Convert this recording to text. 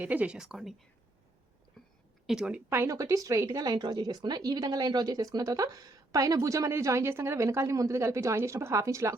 అయితే చేసేసుకోండి. ఇదిగోండి, పైన ఒకటి స్ట్రైట్గా లైన్ డ్రా చేసేసుకున్నా. ఈ విధంగా లైన్ డ్రా చేసేసుకున్న తర్వాత పైన భుజం అనేది జాయిన్ చేస్తాం కదా, వెనకాలని ముందు కలిపి జాయిన్ చేసినప్పుడు హాఫ్ ఇంచ్.